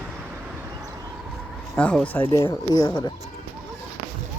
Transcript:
আহো সাইডে ইয়ে করে।